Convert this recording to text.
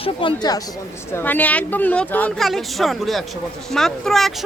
150, মানে একদম নতুন কালেকশন। সবগুলো 150। মাত্র 100।